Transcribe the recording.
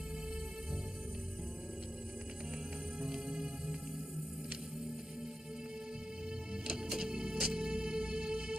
(no speech)